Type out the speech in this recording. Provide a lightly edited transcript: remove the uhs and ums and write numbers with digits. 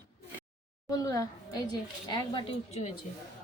বন্ধুরা, এই যে এক বাটি উচ্ছে হয়েছে।